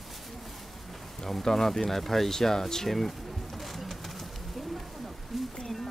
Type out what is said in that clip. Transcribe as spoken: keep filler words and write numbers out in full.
那我们到那边来拍一下签。